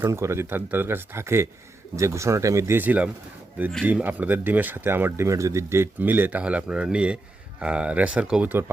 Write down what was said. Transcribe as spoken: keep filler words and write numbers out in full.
করে যদি তাদের কাছে থাকে যে ঘোষণাটা আমি দিয়েছিলাম যে ডিম আপনাদের ডিমের সাথে আমার ডিমের যদি ডেট মিলে তাহলে আপনারা নিয়ে রেসার কবুতর।